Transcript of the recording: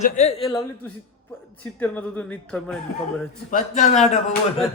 એ lovely, તું 70 નો તો તું નહીં જ થાય, મને એટલી ખબર જ છે. 50 ના ટપો બોલ.